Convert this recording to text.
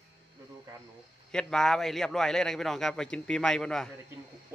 ฤดูกาลหนู เฮ็ดบาไว้เรียบร้อยเลยนะครับพี่น้องครับ ไปกินปีใหม่เพิ่นว่า ได้กิน